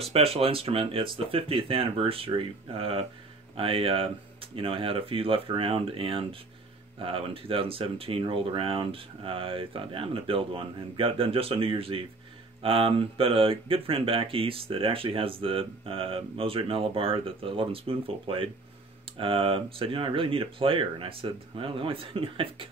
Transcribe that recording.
Special instrument. It's the 50th anniversary. I had a few left around, and when 2017 rolled around, I thought, yeah, I'm going to build one, and got it done just on New Year's Eve. But a good friend back east that actually has the Mosrite Melobar that the Lovin' Spoonful played said, you know, I really need a player. And I said, well, the only thing I've